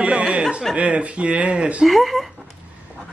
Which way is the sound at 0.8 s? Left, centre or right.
Right.